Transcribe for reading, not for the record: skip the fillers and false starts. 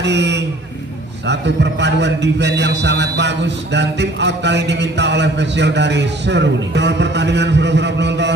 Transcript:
Satu perpaduan defense yang sangat bagus dan tim out kali ini diminta oleh official dari Seruni. Pertandingan saudara-saudara penonton.